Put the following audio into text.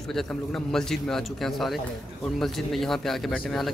इस वजह से हम लोग ना मस्जिद में आ चुके हैं सारे, और मस्जिद में यहाँ पे आके बैठे हुए हैं। हालांकि।